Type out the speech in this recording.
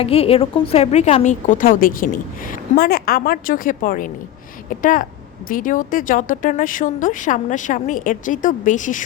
আগে এরকম ফ্যাব্রিক আমি কোথাও দেখিনি, মানে আমার চোখে পড়েনি। এটা ভিডিওতে যতটা না সুন্দর, সামনাসামনি এর চাইতেও বেশি।